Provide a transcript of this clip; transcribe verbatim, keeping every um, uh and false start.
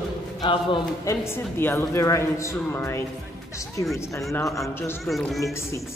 I've um, emptied the aloe vera into my spirit, and now I'm just going to mix it.